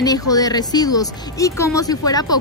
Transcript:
Manejo de residuos y como si fuera poco.